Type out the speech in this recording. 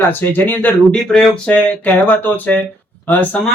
છે, જેની અંદર રૂઢિપ્રયોગ છે, કહેવતો છે, સમાન.